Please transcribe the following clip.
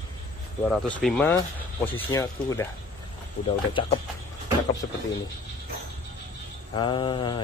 205 posisinya tuh udah cakep, cakep seperti ini. Ah,